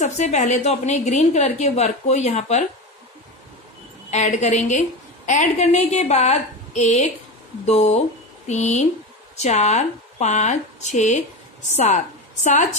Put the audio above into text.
सबसे पहले तो अपने ग्रीन कलर के वर्क को यहाँ पर ऐड करेंगे। ऐड करने के बाद 1 2 3 4 5 6 7, 7।